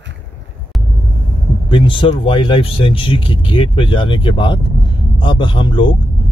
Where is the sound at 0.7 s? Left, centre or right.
Centre.